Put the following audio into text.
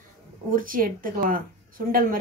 உரித்து எடுத்துக்கலாம். சுண்டல் மாதிரி.